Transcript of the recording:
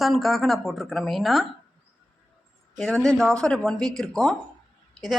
ரம்ஜானுக்காக நான் போட்டிருக்கிறேன் மெயினாக. இது வந்து இந்த ஆஃபர் 1 வீக் இருக்கும். இது.